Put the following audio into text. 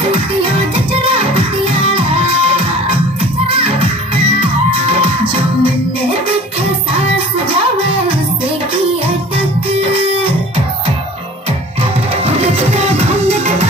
जो मन्ने देखे सांस जावे उसे की अटक।